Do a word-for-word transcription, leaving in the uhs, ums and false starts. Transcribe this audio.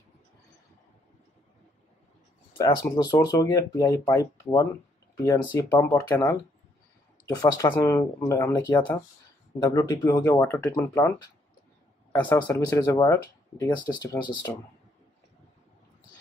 तो एस मतलब सोर्स हो गया, P I pipe one, P N C pump और कैनाल जो फर्स्ट क्लास में हमने किया था। W T P हो गया water treatment plant, S R service reservoir, D S distribution system.